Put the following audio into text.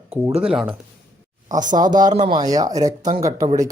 കൂടുതലാണ്. അസാധാരണമായ രക്തം.